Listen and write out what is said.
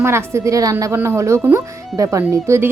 আমার আস্তে ধীরে রান্নাবান্না হলেও কোনো ব্যাপার নেই। তো এদিকে।